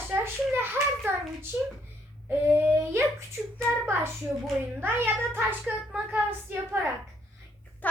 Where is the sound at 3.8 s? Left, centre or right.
Right.